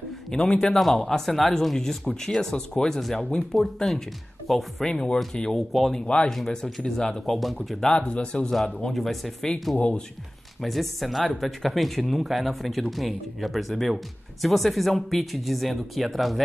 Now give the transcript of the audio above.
E não me entenda mal, há cenários onde discutir essas coisas é algo importante. Qual framework ou qual linguagem vai ser utilizada, qual banco de dados vai ser usado, onde vai ser feito o host. Mas esse cenário praticamente nunca é na frente do cliente, já percebeu? Se você fizer um pitch dizendo que através